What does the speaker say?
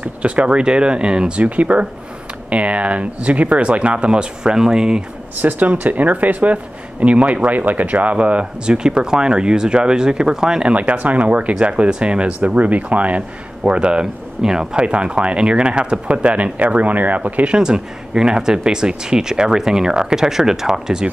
Discovery data in Zookeeper, and Zookeeper is like not the most friendly system to interface with, and you might write like a Java Zookeeper client or use a Java Zookeeper client, and like that's not going to work exactly the same as the Ruby client or the Python client, and you're going to have to put that in every one of your applications, and you're going to have to basically teach everything in your architecture to talk to